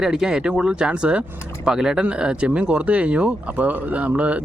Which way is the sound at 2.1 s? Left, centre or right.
Right.